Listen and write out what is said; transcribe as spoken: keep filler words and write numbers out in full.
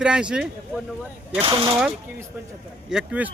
त्र्याऐंशी एकोणनव्वद एकोणनव्वद एकवीस पंच्याहत्तर. एकवीस.